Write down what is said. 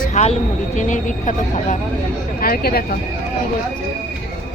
ঝালমুড়ি ট্রেনের বিখ্যাত খাবার। আর কে দেখো কি করছে।